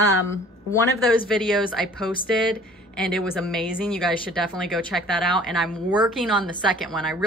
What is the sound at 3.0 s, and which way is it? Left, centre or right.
Speech, centre.